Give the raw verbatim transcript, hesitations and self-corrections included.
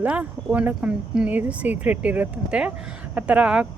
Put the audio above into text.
ಹೋಂಡಾ ಕಂಪ್ನಿದು ಸೀಕ್ರೆಟ್ ಇರುತ್ತಂತೆ. ಆ ಥರ.